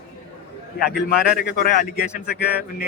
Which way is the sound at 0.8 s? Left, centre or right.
Left.